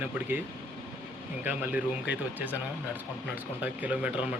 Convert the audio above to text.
ఇప్పటికి ఇంకా మళ్ళీ రూమ్కి అయితే వచ్చేసాను. నడుచుకుంటూ నడుచుకుంటా కిలోమీటర్ అనమాట.